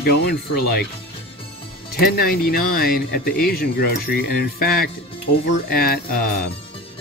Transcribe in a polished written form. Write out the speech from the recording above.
Going for like $10.99 at the Asian grocery, and in fact, over at